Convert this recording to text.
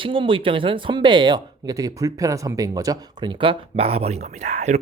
신군부 입장에서는 선배예요. 그러니까 되게 불편한 선배인 거죠. 그러니까 막아버린 겁니다.